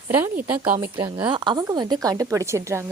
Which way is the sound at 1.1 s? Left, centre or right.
Right.